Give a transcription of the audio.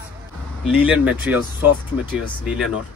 Linen materials, soft materials, লিলেনর।